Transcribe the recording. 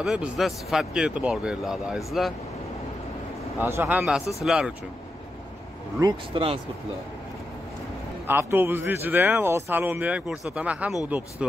Bizda sifatga e'tibor beriladi, azizlar. Mana shu hammasi sizlar uchun. Lyuks transportlar. Avtobusning ichida ham, salonda ham ko'rsataman, hamma удобство.